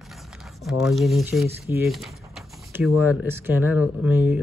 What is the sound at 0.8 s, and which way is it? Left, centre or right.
Speech, centre.